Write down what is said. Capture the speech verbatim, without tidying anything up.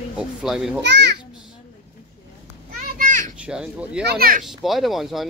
Or flaming hot crisps. Challenge. What? Yeah, I know. Spider ones. I